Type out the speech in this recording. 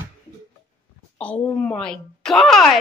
Oh my god!